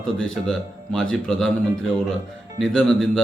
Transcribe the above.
ದೇಶದ ಮಾಜಿ ಪ್ರಧಾನಮಂತ್ರಿಯವರ ನಿಧನದಿಂದ.